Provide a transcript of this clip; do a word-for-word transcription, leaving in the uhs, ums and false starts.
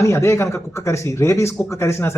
కానీ అదే కనుక కుక్క కరిసి, రేబీస్ కుక్క కరిసినా సరే.